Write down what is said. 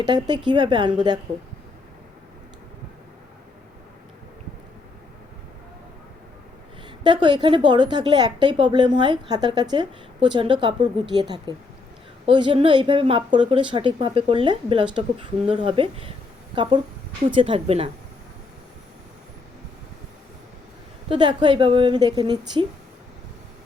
এটাতে কীভাবে আনবো দেখো। দেখো এখানে বড় থাকলে একটাই প্রবলেম হয়, হাতার কাছে প্রচণ্ড কাপড় গুটিয়ে থাকে। ওই জন্য এইভাবে মাপ করে করে সঠিক মাপে করলে ব্লাউজটা খুব সুন্দর হবে, কাপড় কুচে থাকবে না। তো দেখো এইভাবে আমি দেখে নিচ্ছি।